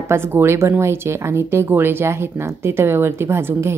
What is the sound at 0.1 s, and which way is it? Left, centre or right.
A woman's voice, right.